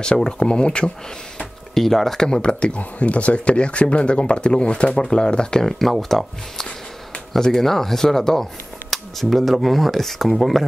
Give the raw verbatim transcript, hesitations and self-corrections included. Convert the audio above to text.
Euros como mucho. Y la verdad es que es muy práctico. Entonces quería simplemente compartirlo con ustedes porque la verdad es que me ha gustado. Así que nada, eso era todo. Simplemente lo ponemos, es, como pueden ver,